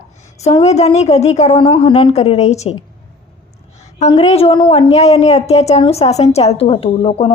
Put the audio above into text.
સંવૈધાનિક અધિકારોનું હનન કરી રહી છે. અંગ્રેજોનું અન્યાય અને અત્યાચારનું શાસન ચાલતું હતું. લોકોનો.